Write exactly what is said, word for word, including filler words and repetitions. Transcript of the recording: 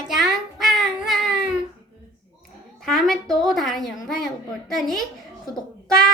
빵빵. 다음에 또 다른 영상에서 볼 테니 구독과.